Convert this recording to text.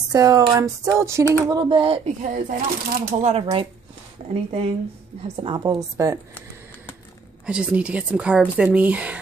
So I'm still cheating a little bit because I don't have a whole lot of ripe anything. I have some apples, but I just need to get some carbs in me.